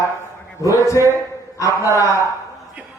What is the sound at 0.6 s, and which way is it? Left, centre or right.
A man's voice, left.